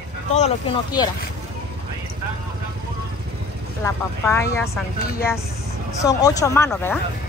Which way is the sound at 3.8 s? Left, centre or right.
Centre.